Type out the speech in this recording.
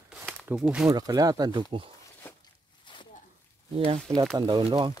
Dukuh udah kelihatan dukuh. Iya, kelihatan daun doang.